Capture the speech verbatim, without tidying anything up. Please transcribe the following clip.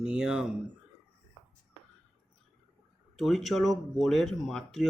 তড়িৎচালক বলের মাত্রীয়।